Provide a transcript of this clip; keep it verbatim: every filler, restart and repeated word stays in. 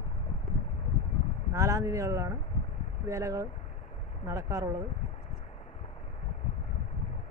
നാലാം തീയതികളിലാണ് വേലകൾ നടക്കാറുള്ളത്.